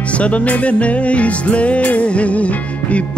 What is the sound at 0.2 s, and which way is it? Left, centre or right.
Music, left.